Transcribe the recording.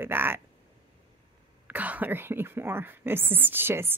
That color anymore. This is just